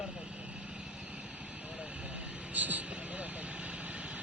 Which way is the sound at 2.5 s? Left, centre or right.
Right.